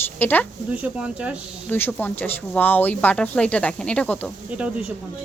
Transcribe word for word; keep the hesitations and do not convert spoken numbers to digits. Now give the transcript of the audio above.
এটা দুইশো পঞ্চাশ। দুইশো পঞ্চাশ। ওয়াও, এই বাটারফ্লাইটা দেখেন, এটা কত? এটাও দুইশো পঞ্চাশ।